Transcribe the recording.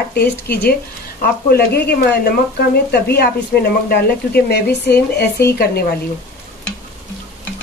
Test कीजिए, आपको लगे कि नमक कम है तभी आप इसमें नमक डालना, क्योंकि मैं भी सेम ऐसे ही करने वाली हूँ।